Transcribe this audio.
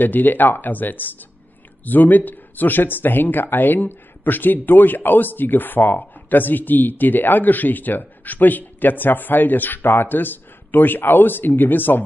Der DDR ersetzt. Somit, so schätzte Henke ein, besteht durchaus die Gefahr, dass sich die DDR-Geschichte, sprich der Zerfall des Staates, durchaus in gewisser